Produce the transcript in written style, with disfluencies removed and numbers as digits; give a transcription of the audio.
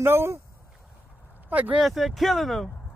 Noah? My grandson killing him.